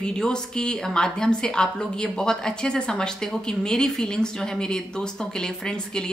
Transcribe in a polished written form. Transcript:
Videos की माध्यम से आप लोग ये बहुत अच्छे से समझते हो कि मेरी फीलिंग्स जो है मेरे दोस्तों के लिए, फ्रेंड्स के लिए।